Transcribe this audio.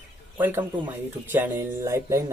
Welcome to my YouTube channel Lifeline.